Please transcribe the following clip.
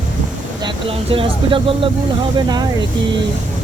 ঢাকা লঞ্চের হসপিটাল বললে ভুল হবে না, এটি।